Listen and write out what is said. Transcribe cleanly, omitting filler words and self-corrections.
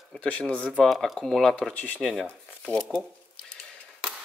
I to się nazywa akumulator ciśnienia w tłoku.